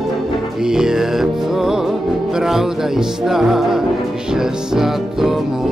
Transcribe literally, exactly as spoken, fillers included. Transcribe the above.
Je to pravda istá, že sa tomu.